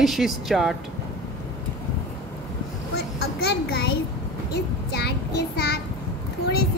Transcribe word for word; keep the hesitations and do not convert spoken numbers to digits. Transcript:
Finish his chaat. और अगर guys इस चाट के साथ थोड़े से।